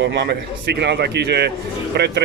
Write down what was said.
Máme signál taký, že pred